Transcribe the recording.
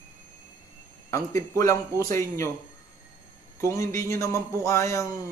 Ang tip ko lang po sa inyo, kung hindi nyo naman po kayang